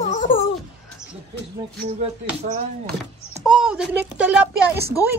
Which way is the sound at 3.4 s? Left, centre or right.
Centre.